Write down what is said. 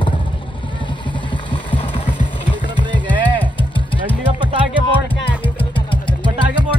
Break है। गंडी का पटाखे फोड़, पटाखे फोड़।